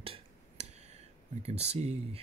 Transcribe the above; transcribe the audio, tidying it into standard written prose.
I can see.